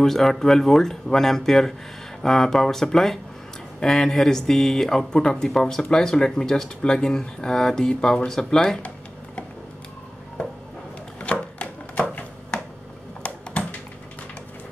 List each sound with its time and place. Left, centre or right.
0.0 s speech: centre
11.1 s chopping: left
13.2 s typing: left